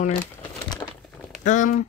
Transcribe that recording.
Owner.